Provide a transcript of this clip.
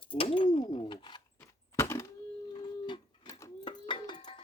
Ooh.